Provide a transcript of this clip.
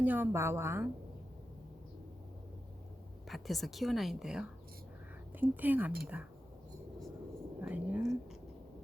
마왕 밭에서 키운 아이인데요. 탱탱합니다. 아이는.